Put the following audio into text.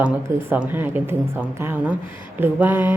ก็คือ 25 จนถึง 29 เนาะหรือว่า